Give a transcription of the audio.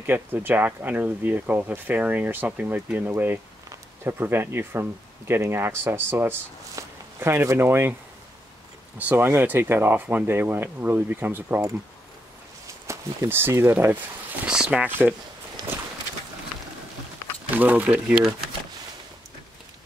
Get the jack under the vehicle, a fairing or something might be in the way to prevent you from getting access. So that's kind of annoying. So I'm going to take that off one day when it really becomes a problem. You can see that I've smacked it a little bit here.